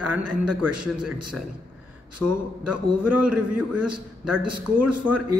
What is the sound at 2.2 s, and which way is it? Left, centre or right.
A man's voice, right.